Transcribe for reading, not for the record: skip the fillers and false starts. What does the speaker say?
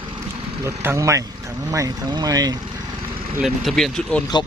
รถถังใหม่ถังใหม่ถังใหม่ เล่มทะเบียนชุดโอนครบ